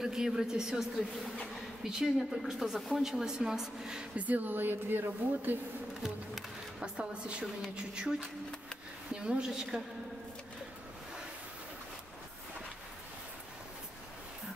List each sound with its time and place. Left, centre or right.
0.0 s speech: centre
4.2 s speech: right
6.0 s music: centre
7.7 s speech: centre
8.2 s speech: centre
9.1 s speech: centre